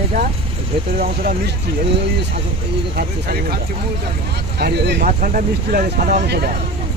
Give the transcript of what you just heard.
এটা ভেতরের অংশটা মিষ্টি, ওই ওই এই যে খাচ্ছে, আর ওই মাঝখানটা মিষ্টি লাগে, সাদা অংশটা।